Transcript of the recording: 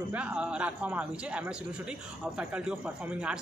રૂપિયા રાખવામાં આવી છે MS University Faculty of Performing Arts.